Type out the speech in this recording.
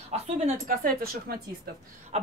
Особенно это касается шахматистов.